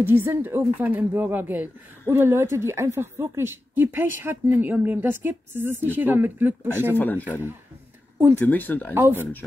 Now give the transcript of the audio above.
Die sind irgendwann im Bürgergeld. Oder Leute, die einfach wirklich, die Pech hatten in ihrem Leben. Das gibt's. Es ist nicht jeder mit Glück beschenkt. Einzelfallentscheidungen. Und für mich sind Einzelfallentscheidungen.